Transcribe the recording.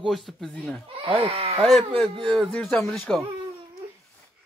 Goşt pizîne. Hay hay zirça mirişka.